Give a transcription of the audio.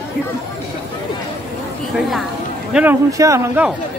Nyob zoo xyoo tshiab hluas nkauj.